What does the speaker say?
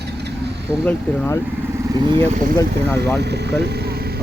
பொங்கல் திருநாள் இனிய பொங்கல் திருநாள் வாழ்த்துக்கள்.